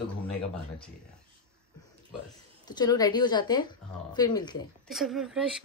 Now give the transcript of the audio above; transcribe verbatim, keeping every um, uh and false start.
तो घूमने का बहाना चाहिए यार, बस। तो चलो रेडी हो जाते हैं, हाँ। फिर मिलते हैं। सब ब्रश।